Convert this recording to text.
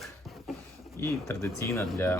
І традиційна для